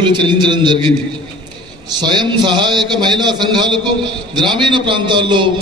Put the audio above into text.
చెల్లించడం జరిగింది. స్వయం సహాయక మహిళా సంఘాలకు గ్రామీణ ప్రాంతాల్లో